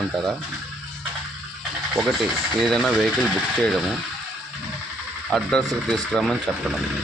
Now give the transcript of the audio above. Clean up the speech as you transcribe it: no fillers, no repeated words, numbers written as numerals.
అంటారా? ఒకటి, ఏదైనా వెహికల్ బుక్ చేయడము, అడ్రస్కి తీసుకురమ్మని చెప్పడం.